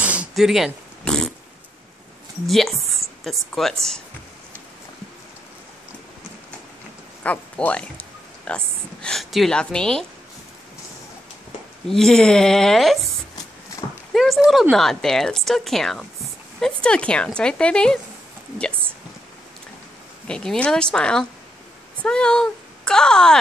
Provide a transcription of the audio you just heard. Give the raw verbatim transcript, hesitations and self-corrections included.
Do it again. Yes, that's good. Good boy. Yes. Do you love me? Yes. There's a little nod there. That still counts. It still counts, right, baby? Yes. Okay, give me another smile. Smile. God!